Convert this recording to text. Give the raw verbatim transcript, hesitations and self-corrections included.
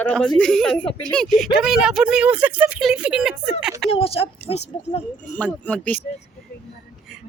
Utang sa Pilipinas. Kami na po may utang sa Pilipinas. Watch up Facebook na. Mag mag.